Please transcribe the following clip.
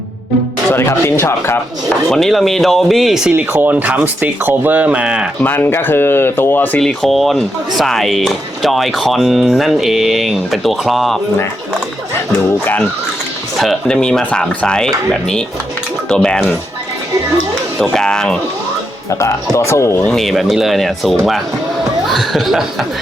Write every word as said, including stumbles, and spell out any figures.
สวัสดีครับตินช็อปครับ วันนี้เรามี Dobe Silicone Thumbstick Cover มา มันก็คือตัวซิลิโคนใส่ Joy-Con นั่นเองเป็นตัวครอบนะ ดูกันเถอะจะมีมา สาม ไซส์แบบนี้ ตัวแบน ตัวกลาง แล้วก็ตัวสูงนี่แบบนี้เลยเนี่ย สูงว่ะ